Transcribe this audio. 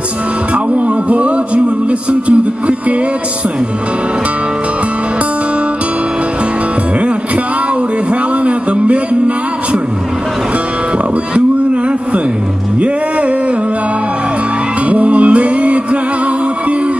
I wanna hold you and listen to the crickets sing, and a coyote howling at the midnight train while we're doing our thing. Yeah, I wanna lay down with you.